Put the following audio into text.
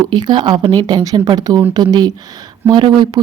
ఇక అవని టెన్షన్ పడుతూ ఉంటుంది. మరోవైపు.